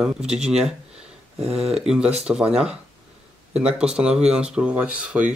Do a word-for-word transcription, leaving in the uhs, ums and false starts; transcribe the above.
W dziedzinie inwestowania. Jednak postanowiłem spróbować swoich